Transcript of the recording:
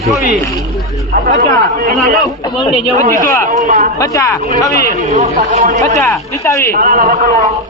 24, 50, 2500, 50, 26, 50, 45.